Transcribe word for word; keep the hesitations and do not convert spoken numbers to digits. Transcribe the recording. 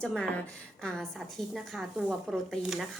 จะมา สาธิตนะคะตัวโปรตีนนะคะ